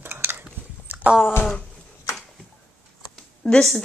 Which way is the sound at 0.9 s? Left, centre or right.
Right.